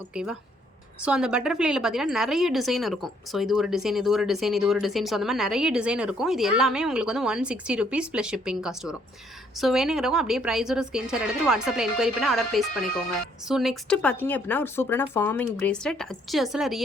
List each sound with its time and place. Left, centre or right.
0.1 s a woman's voice: centre